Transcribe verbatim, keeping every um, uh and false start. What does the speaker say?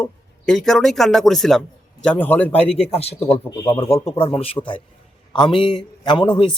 এই কারণেই কান্না করেছিলাম যে আমি হলের বাইরে গিয়ে কার সাথে গল্প করবো, আমার গল্প করার মানুষ কোথায়? আমি এমনও হয়েছে।